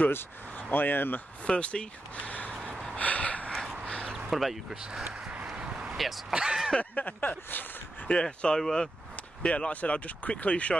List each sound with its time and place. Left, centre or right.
0.6 s speech: left
1.4 s speech: left
3.0 s gasp: left
3.5 s a sound: centre
3.8 s a sound: centre
4.3 s speech: centre
5.6 s a sound: centre
5.9 s speech: centre
6.3 s speech: centre
6.8 s speech: left
8.1 s speech: centre
8.5 s speech: centre
9.4 s speech: centre
9.7 s speech: left